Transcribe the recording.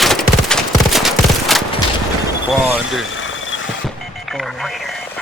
와, 랜들. 잠깐만요.